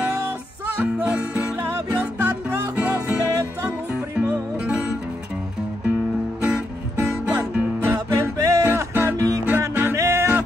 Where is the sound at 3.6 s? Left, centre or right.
Right.